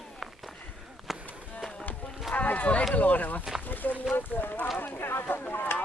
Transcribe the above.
ได้ตลอดเหรอวะ